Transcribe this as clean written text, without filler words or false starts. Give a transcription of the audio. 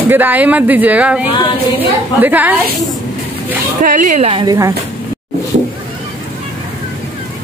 गिराई मत दीजिएगा। दिखाएं थैली लाएं, दिखाएं।